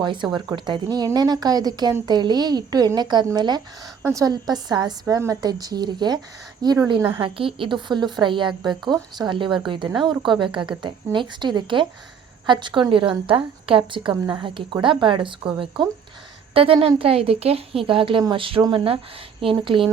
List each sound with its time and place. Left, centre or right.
0.0 s a woman's voice: centre